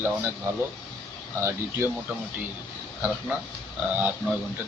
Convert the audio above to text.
অনেক ভালো, আর ডিউটিও মোটামুটি খারাপ না, 8-9 ঘন্টা।